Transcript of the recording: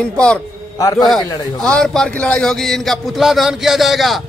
इन पर आर पार की लड़ाई होगी, इनका पुतला दहन किया जाएगा।